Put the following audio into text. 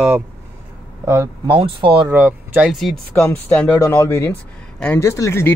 Mounts for child seats come standard on all variants. And just a little